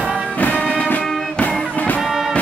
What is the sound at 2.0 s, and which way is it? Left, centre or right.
Music, centre.